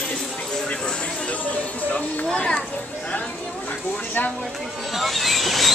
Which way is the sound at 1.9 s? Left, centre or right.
Centre.